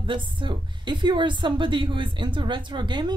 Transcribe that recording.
This too. If you are somebody who is into retro gaming,